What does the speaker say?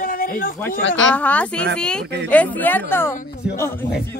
Ajá, sí, sí, es cierto.